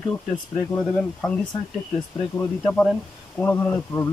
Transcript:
একটু স্প্রে করে দেবেন, ফাঙ্গিসাইডটা একটু স্প্রে করে দিতে পারেন, কোনো ধরনের প্রবলেম।